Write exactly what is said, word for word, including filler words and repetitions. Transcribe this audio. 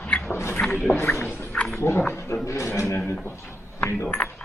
Сколько? Windows.